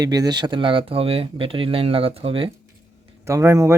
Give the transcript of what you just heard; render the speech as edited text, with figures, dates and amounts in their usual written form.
এই বেজের সাথে লাগাতে হবে, ব্যাটারি লাইন লাগাতে হবে। তো আমরা এই মোবাইল।